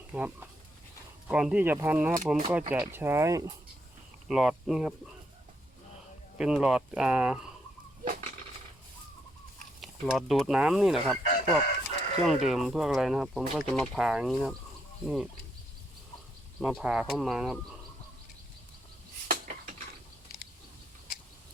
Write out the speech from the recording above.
ครับ ก่อนที่จะพันนะครับ ผมก็จะใช้ หลอดนี่ครับ เป็นหลอดดูดน้ำนี่แหละครับ พวกเครื่องดื่มพวกอะไรนะครับ ผมก็จะมาผ่าอย่างนี้นะครับ นี่ มาผ่าเข้ามานะครับ